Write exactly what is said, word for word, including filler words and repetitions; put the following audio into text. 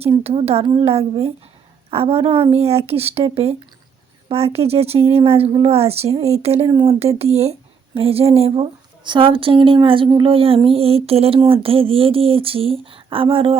কিন্তু দারুণ লাগবে। আবারও আমি একই স্টেপে বাকি যে চিংড়ি মাছগুলো আছে এই তেলের মধ্যে দিয়ে ভেজে নেব। সব চিংড়ি মাছগুলোই আমি এই তেলের মধ্যে দিয়ে দিয়েছি। আবারও।